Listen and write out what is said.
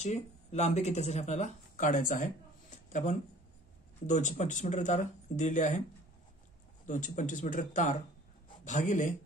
लांबी किती असेल आपल्याला काढायचं आहे. तर आपण 225 मीटर तार दिलेली आहे. 225 मीटर तार भागिले.